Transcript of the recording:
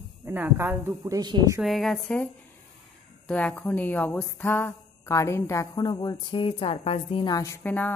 না, কাল দুপুরে শেষ হয়ে গেছে। তো এখন এই অবস্থা, কারেন্ট এখনও বলছে 4-5 দিন আসবে না।